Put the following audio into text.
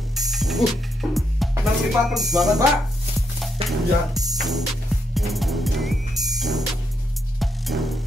Nang mripat banget, Pak. Ya.